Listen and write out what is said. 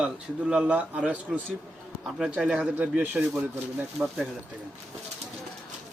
সিঁদুর লাল্লা আরও এক্সক্লুসিভ। আপনারা চাইলে 1000 টাকা বিয়ের শাড়ি পরে করবেন, একমাত্র 1000 টাকা।